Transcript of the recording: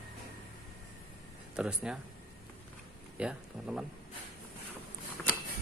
Seterusnya ya teman-teman.